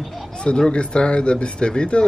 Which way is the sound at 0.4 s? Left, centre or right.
Left.